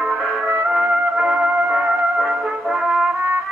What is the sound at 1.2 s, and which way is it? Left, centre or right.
Music, right.